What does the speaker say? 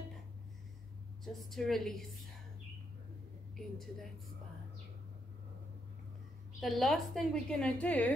Just to release into that spine. The last thing we're going to do